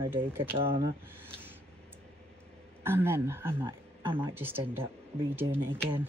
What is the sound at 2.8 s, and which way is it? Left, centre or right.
Speech, centre.